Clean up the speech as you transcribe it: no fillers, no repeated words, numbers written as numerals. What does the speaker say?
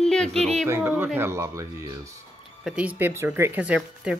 Look at him. Thing, but look how lovely he is. But these bibs are great because they're